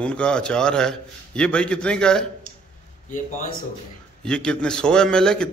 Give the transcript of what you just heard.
का अचार है। ये भाई कितने का है? ये 500 का। ये कितने 100 ml है?